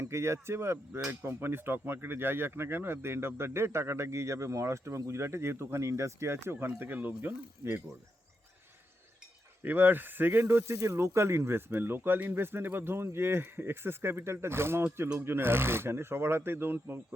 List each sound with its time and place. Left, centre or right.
0.0 s speech: right
9.6 s speech: right
10.6 s speech: right